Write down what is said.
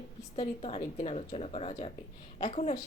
বিস্তারিত আরেকদিন আলোচনা করা যাবে। এখন আসি।